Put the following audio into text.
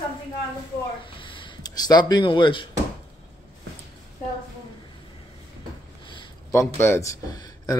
Something on the floor. Stop being a witch. That was Bunk beds. And